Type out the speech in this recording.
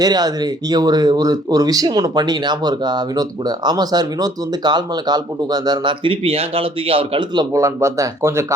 சரி ஆதிரை, நீங்க ஒரு ஒரு ஒரு விஷயம் ஒண்ணு பண்ணீங்க, ஞாபகம் இருக்கா வினோத் கூட? ஆமா சார், வினோத் வந்து கால் மேல கால் போட்டு உட்கார்ந்தாரு. நான் திருப்பி என் காலை தூக்கி அவர் கழுத்துல போடலான்னு பார்த்தேன். கொஞ்சம்.